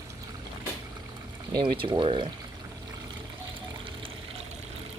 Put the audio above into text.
Maybe to where.